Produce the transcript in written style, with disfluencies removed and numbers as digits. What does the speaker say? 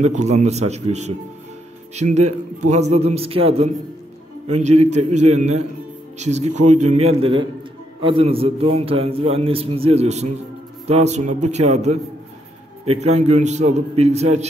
Kullanılır saç büyüsü. Şimdi bu hazırladığımız kağıdın öncelikle üzerine çizgi koyduğum yerlere adınızı, doğum tarihinizi ve anne isminizi yazıyorsunuz. Daha sonra bu kağıdı ekran görüntüsü alıp bilgisayar